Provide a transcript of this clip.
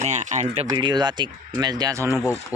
اینڈ ویڈیو دا تے ملدے آ تہانوں۔